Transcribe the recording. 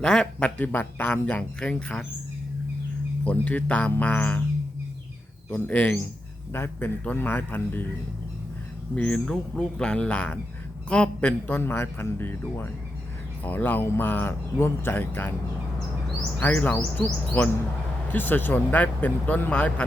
และปฏิบัติตามอย่างเคร่งครัด ผลที่ตามมา ตนเองได้เป็นต้นไม้พันธุ์ดี มีลูกลูกหลานหลานก็เป็นต้นไม้พันธุ์ดีด้วย ขอเรามาร่วมใจกัน ให้เราทุกคนคริสตชนได้เป็นต้นไม้พัน